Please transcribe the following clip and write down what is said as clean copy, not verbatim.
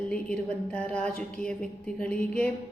ಇರುವಂಥ ರಾಜಕೀಯ ವ್ಯಕ್ತಿಗಳಿಗೆ.